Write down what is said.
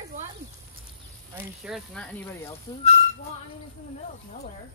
There's one. Are you sure it's not anybody else's? Well, I mean, it's in the middle of nowhere.